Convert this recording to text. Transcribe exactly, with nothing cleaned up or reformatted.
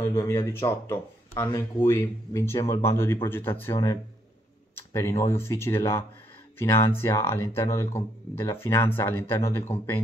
Nel duemiladiciotto, anno in cui vincemmo il bando di progettazione per i nuovi uffici della finanza all'interno del, della finanza all'interno del compendio.